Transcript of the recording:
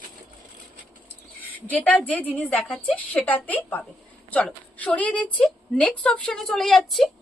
যেটা যে জিনিস দেখাচ্ছি সেটাতেই পাবে। চলো সরিয়ে দিচ্ছি, নেক্সট অপশনে চলে যাচ্ছি।